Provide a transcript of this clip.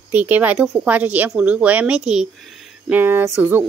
Thì cái bài thuốc phụ khoa cho chị em phụ nữ của em ấy thì sử dụng.